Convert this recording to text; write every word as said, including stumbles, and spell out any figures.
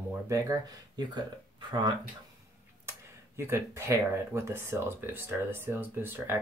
More bigger, you could prime, you could pair it with the Cils Booster. The Cils Booster.